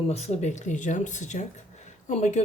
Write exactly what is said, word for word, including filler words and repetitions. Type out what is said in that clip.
Olmasını bekleyeceğim sıcak. Ama